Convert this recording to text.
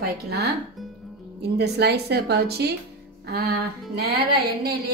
பாய்க்கலாம். இந்த ஸ்லைஸை பாய்ச்சி நேராக எண்ணெயிலேயே.